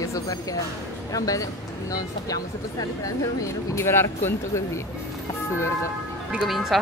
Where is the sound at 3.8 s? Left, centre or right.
Left.